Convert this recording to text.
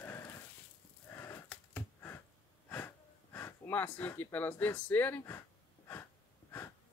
Fumacinha aqui para elas descerem.